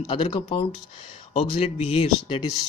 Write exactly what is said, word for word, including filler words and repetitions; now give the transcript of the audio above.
Other compounds, oxalate behaves, that is.